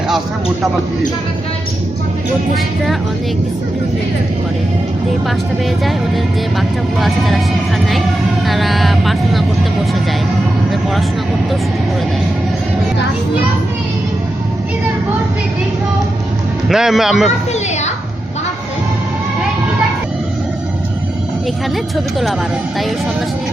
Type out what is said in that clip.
আছে মোটা আমার। বুদ্ধিস্টরা অনেক ডিসিপ্লিন মেনটেন করে। যে 5টা বেজে যায়, ওদের যে বাচ্চাগুলো আছে যারা শিক্ষা নেয়, তারা প্রার্থনা করতে বসে যায়, ওদের পড়াশোনা করতেও শুরু করে দেয়। नहीं, मैं এখানে ছবি তোলা বারণ, তাই ওই সন্ন্যাসিনী।